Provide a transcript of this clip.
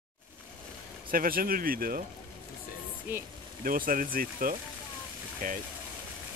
Stai facendo il video? Sì. Devo stare zitto? Ok.